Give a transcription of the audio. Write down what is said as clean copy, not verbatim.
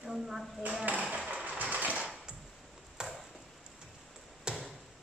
Not there.